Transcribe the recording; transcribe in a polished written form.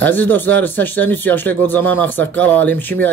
Əziz dostlar, 83 yaşlı qocaman ağsaqqal alim kimya.